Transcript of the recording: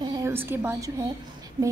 है। उसके बाद जो है मैं।